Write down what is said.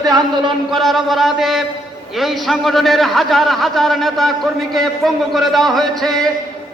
আন্দোলন করার অপরাধে এই সংগঠনের হাজার হাজার নেতা কর্মীকে পঙ্গু করে দেওয়া হয়েছে।